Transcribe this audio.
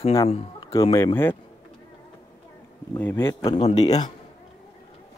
Ngăn cơ mềm hết. Mềm hết vẫn còn đĩa.